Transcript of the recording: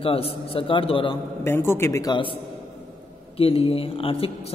सरकार द्वारा बैंकों के विकास के लिए आर्थिक।